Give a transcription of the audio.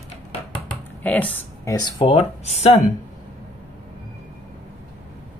S. S for sun.